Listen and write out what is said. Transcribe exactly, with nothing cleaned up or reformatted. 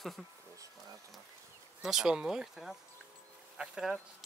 Dat is wel mooi. Achteruit. Achteruit.